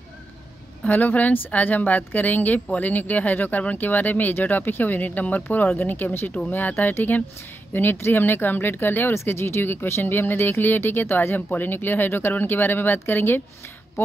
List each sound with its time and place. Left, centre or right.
0.8 s speech: left